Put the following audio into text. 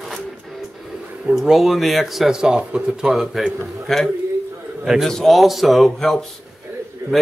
We're rolling the excess off with the toilet paper, okay? And this also helps.